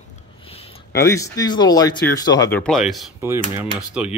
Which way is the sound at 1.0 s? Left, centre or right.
Centre.